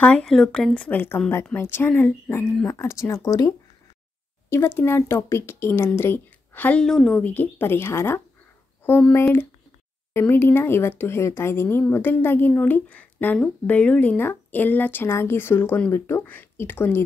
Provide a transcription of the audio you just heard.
Hi hello friends, welcome back my channel. ನಾನು ನಿಮ್ಮ ಅರ್ಚನಾ ಕೋರಿ. ಇವತ್ತಿನ ಟಾಪಿಕ್ ಏನಂದರೆ ಹಲ್ಲು ನೋವಿಗೆ ಪರಿಹಾರ, ಹೋಮ್ ಮೇಡ್ ರೆಮಿಡಿನ ಇವತ್ತು ಹೇಳ್ತಾ ಇದ್ದೀನಿ. ಮೊದಲದಾಗಿ ನೋಡಿ, ನಾನು ಬೆಳ್ಳುಳ್ಳಿನ ಎಲ್ಲ ಚೆನ್ನಾಗಿ ಸುಲ್ಕೊಂಡ್ಬಿಟ್ಟು ಇಟ್ಕೊಂಡಿದ್ದೀನಿ.